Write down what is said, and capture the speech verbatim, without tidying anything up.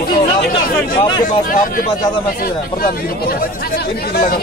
आपके पास आपके पास ज्यादा मैसेज है, प्रधान जी को पता है। इनकी लगा।